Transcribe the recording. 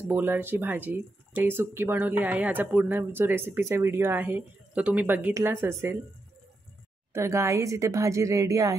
बोलरची भाजी ते सुक्की बनवली आहे. ह्याचा पूर्ण जो रेसिपीचा व्हिडिओ आहे तो तुम्ही बघितलाच असेल. तर गाईज, इथे भाजी रेडी आहे.